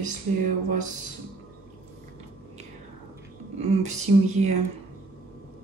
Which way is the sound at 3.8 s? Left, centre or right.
Centre.